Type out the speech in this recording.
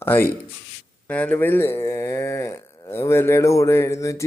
ആയി. നിലവിൽ വിലയുടെ കൂടെ 700.